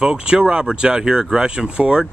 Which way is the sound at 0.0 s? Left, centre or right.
Centre.